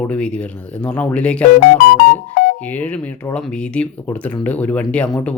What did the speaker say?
Road വീതി വരുന്നത്. എന്ന് പറഞ്ഞാൽ ഉള്ളിലേക്ക് ഇറങ്ങുന്ന റോഡ് 7 മീറ്ററോളം വീതി കൊടുത്തിട്ടുണ്ട്. ഒരു വണ്ടി അങ്ങോട്ട്.